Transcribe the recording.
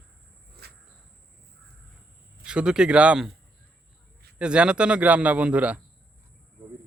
শুধু কি গ্রাম, এ যেন তেন গ্রাম না বন্ধুরা।